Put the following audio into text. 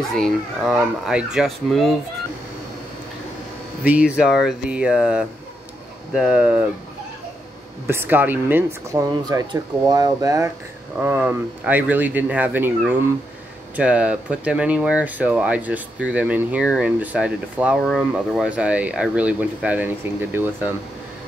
I just moved. These are the Biscotte Mints clones I took a while back. I really didn't have any room to put them anywhere, so I just threw them in here and decided to flower them. Otherwise, I really wouldn't have had anything to do with them.